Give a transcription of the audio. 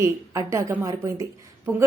అడ్డాగా మారిపోయింది.